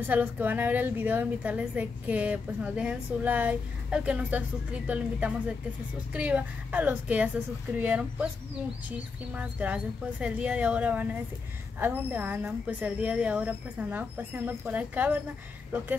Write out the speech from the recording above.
Pues a los que van a ver el video, invitarles de que pues nos dejen su like. Al que no está suscrito, le invitamos de que se suscriba. A los que ya se suscribieron, pues muchísimas gracias. Pues el día de ahora van a decir a dónde andan. Pues el día de ahora pues andamos paseando por acá, ¿verdad? Lo que